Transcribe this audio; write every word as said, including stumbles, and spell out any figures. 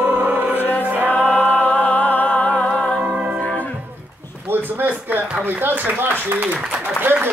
Mulțumesc că am uitat ceva și trebuie.